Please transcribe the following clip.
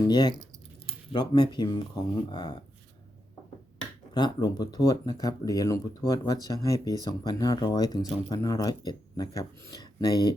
แยก บล็อกแม่พิมพ์ของ พระหลวงปู่ทวดนะครับเหรียญหลวงปู่ทวดวัดช้างให้ปี 2500 ถึง 2501 นะครับ ใน